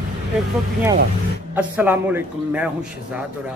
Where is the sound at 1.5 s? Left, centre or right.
Centre.